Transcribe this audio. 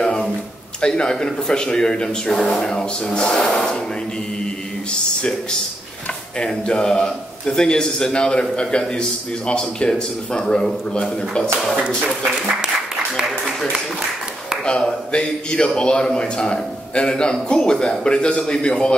I've been a professional yo-yo demonstrator now since 1996. And the thing is that now that I've got these awesome kids in the front row, who are laughing their butts off at this whole thing, Maverick and Tracy, they eat up a lot of my time. And I'm cool with that, but it doesn't leave me a whole lot.